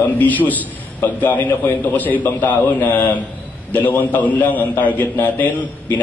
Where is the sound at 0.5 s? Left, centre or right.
Left.